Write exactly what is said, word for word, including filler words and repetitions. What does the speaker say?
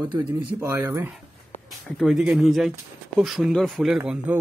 যাবতীয় জিনিসই পাওয়া যাবে। একটু ওইদিকে নিয়ে যাই, খুব সুন্দর ফুলের গন্ধ।